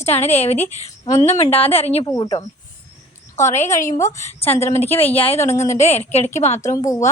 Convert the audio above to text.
രേവതി ഒന്നും മിണ്ടാതെ ഇറങ്ങി പോകട്ടോ. കുറേ കഴിയുമ്പോൾ ചന്ദ്രമതിക്ക് വയ്യായി തുടങ്ങുന്നുണ്ട്. ഇടയ്ക്കിടയ്ക്ക് ബാത്റൂം പോവുക.